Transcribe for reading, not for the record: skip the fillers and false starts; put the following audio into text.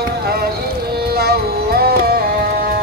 إلا الله.